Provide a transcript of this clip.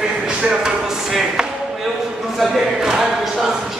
Besteira foi você. Como eu? Não sabia que aquela raiva que eu estava sentindo.